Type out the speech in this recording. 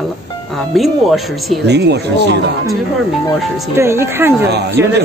了啊，民国时期的。民国时期的，据说是民国时期的。对，一看就觉得。